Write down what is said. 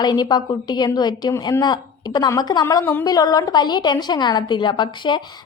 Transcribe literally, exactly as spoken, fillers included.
ഇനിയിപ്പോൾ ആ കുട്ടിക്ക് എന്ത് പറ്റും എന്ന് ഇപ്പം നമുക്ക് നമ്മളെ മുമ്പിലുള്ളതുകൊണ്ട് വലിയ ടെൻഷൻ കാണത്തില്ല. പക്ഷേ.